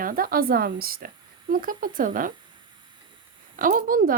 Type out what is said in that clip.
Da azalmıştı. Bunu kapatalım. Ama bunda